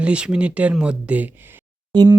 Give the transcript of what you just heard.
মিনিটের মধ্যে।